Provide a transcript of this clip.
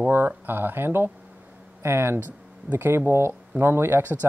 Door handle, and the cable normally exits